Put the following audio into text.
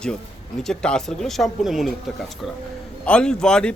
নিচের টার্সেলগুলো সম্পূর্ণ মণিমুক্ত কাজ করা, অল বডি।